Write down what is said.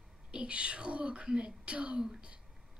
Ik schrok me dood.